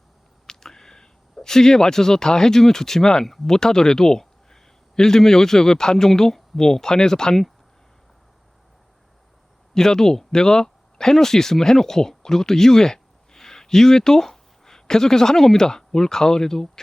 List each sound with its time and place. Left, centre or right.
0.4 s speech: centre
9.7 s speech: centre